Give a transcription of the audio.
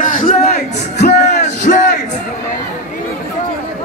Flashlights! Flashlights!